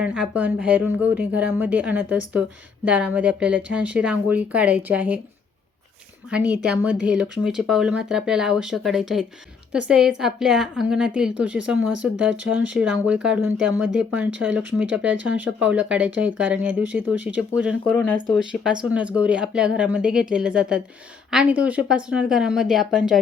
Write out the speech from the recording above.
आपण बाहेरून गौरी घरामध्ये आणत असतो. दारामध्ये आपल्याला छानशी रांगोळी काढायची आहे आणि त्यामध्ये लक्ष्मीचे पाऊल मात्र आपल्याला अवश्य काढायचे आहेत. तसेच आपल्या अंगणातील तुळशी समूहासुद्धा छानशी रांगोळी काढून त्यामध्ये पण लक्ष्मीचे आपल्याला छानशे पावलं काढायचे आहेत. कारण या दिवशी तुळशीचे पूजन करूनच तुळशीपासूनच गौरी आपल्या घरामध्ये घेतलेल्या जातात आणि तुळशीपासूनच घरामध्ये आपण ज्या